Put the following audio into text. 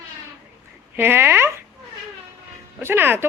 হ্যাঁ না।